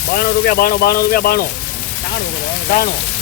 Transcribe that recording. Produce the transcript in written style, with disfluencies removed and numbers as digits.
92 રૂપિયા, 92, 92 રૂપિયા, 92, 93.